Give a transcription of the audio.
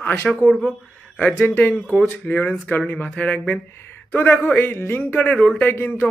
আশা করব Argentine coach Lionel Scaloni মাথায় রাখবেন। তো দেখো, এই লিঙ্কারের রোলটাই কিন্তু